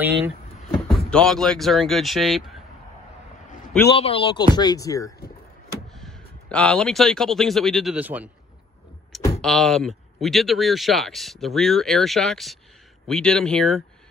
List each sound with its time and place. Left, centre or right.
0.6 s speech: centre
3.9 s speech: left
5.9 s speech: centre
9.4 s speech: centre